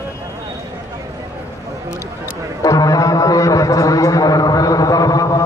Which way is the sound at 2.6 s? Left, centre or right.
Left.